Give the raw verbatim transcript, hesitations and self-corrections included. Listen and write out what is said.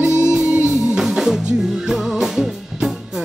But you gone.